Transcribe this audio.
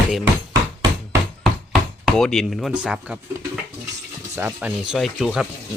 เต็ม โกดินเป็นคนซับครับ ซับอันนี้ซอยจุครับ